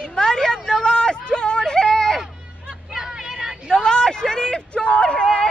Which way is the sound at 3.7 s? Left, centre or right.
Centre.